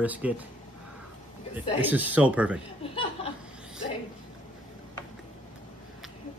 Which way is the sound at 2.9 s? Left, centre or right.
Centre.